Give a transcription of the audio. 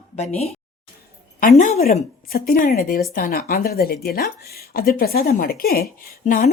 ಬನ್ನಿ. ಅಣ್ಣಾವರಂ ಸತ್ಯನಾರಾಯಣ ದೇವಸ್ಥಾನ ಆಂಧ್ರದಲ್ಲಿದೆಯಲ್ಲ, ಅದ್ರ ಪ್ರಸಾದ ಮಾಡೋಕ್ಕೆ ನಾನು.